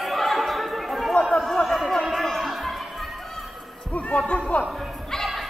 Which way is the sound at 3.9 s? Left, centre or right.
Left.